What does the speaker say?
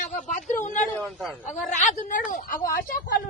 అగో భద్రు ఉన్నాడు, అగో రాజు ఉన్నాడు, అగో అశోక్ వాళ్ళు.